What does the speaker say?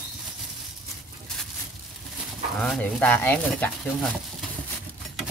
Đó, thì chúng ta ém cho nó chặt xuống thôi.